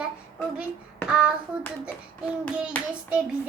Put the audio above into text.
Bu bir ahududu. İngilizcesi de bize.